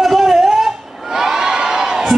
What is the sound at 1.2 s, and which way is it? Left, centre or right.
Crowd, centre.